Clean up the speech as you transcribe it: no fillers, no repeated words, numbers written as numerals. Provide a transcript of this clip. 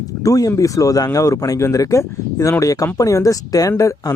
2 MB flow தாங்க விற்பனைக்கு வந்திருக்கு. இதனுடைய கம்பெனி வந்து ஸ்டாண்டர்ட்.